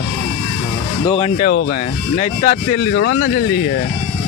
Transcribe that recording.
2 घंटे हो गए हैं। नहीं इतना तेल थोड़ा ना जल्दी है।